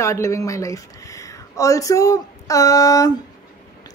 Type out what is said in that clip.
Start living my life. Also,